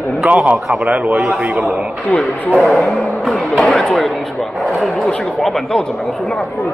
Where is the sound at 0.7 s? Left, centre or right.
Right.